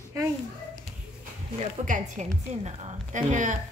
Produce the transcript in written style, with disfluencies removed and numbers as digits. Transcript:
哎，有点不敢前进了啊，但是。